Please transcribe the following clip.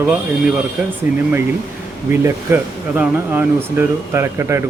എന്നിവർക്ക് സിനിമയിൽ വിലക്ക്. അതാണ് ആ ന്യൂസിന്റെ ഒരു തലക്കെട്ടായിട്ട്.